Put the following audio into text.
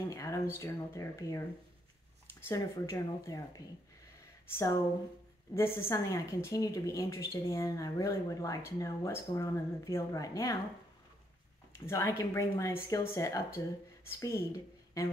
Adams Journal Therapy or Center for Journal Therapy. So this is something I continue to be interested in. I really would like to know what's going on in the field right now so I can bring my skill set up to speed and